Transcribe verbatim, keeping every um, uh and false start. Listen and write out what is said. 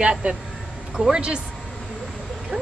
Got the gorgeous, come